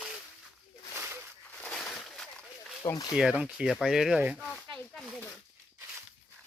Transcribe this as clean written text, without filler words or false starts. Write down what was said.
ต้องเคลียร์ต้องเคลียร์ไปเรื่อย ออกไก่กันไปเลย